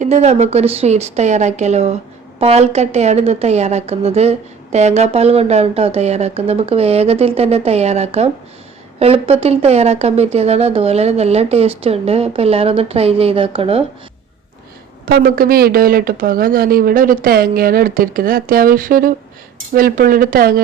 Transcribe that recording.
ഇന്ന് നമുക്കൊരു സ്വീറ്റ്സ് തയ്യാറാക്കിയാലോ? പാൽക്കട്ടയാണ് ഇന്ന് തയ്യാറാക്കുന്നത്. തേങ്ങാപ്പാൽ കൊണ്ടാണ് കേട്ടോ തയ്യാറാക്കുന്നത്. നമുക്ക് വേഗത്തിൽ തന്നെ തയ്യാറാക്കാം. എളുപ്പത്തിൽ തയ്യാറാക്കാൻ പറ്റിയതാണ്. അതുപോലെ തന്നെ നല്ല ടേസ്റ്റ് ഉണ്ട്. അപ്പോൾ എല്ലാവരും ഒന്ന് ട്രൈ ചെയ്ത് നോക്കണം. അപ്പോൾ നമുക്ക് വീഡിയോയിലോട്ട് പോകാം. ഞാനിവിടെ ഒരു തേങ്ങയാണ് എടുത്തിരിക്കുന്നത്. അത്യാവശ്യം ഒരു വലുപ്പമുള്ളൊരു തേങ്ങ.